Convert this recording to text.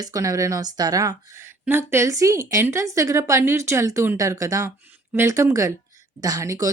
వేసుకొని ఎవరైనా వస్తారా? నాకు తెలిసి ఎంట్రన్స్ దగ్గర పన్నీర్ చల్లుతూ ఉంటారు కదా! Welcome girl. దానికోసం.